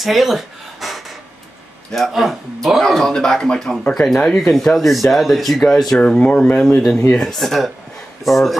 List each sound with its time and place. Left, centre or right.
0.0 s a sound: centre
1.9 s speech: centre
5.9 s speech: centre